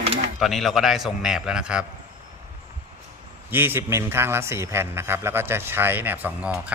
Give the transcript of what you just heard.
ตอนนี้เราก็ได้ทรงแหนบแล้วนะครับ 20 มิลข้างละ 4 แผ่นนะครับ แล้วก็จะใช้แหนบ 2 งอ